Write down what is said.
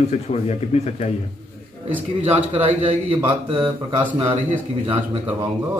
उसे छोड़ दिया, कितनी सच्चाई है? इसकी भी जांच कराई जाएगी, ये बात प्रकाश में आ रही है, इसकी भी जांच मैं करवाऊंगा।